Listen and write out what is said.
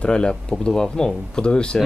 Треля побудував, ну, подивився.